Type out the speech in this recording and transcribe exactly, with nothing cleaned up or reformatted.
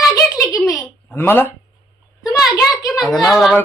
घेतली की मी. आणि मला? तुम्हाला घ्या की मग. अगं, नवरा बायको.